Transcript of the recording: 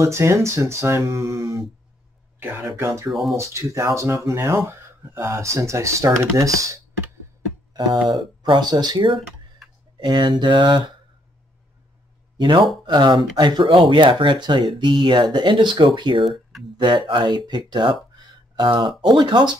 It's in since God, I've gone through almost 2,000 of them now since I started this process here. And, you know, oh yeah, I forgot to tell you, the endoscope here that I picked up only cost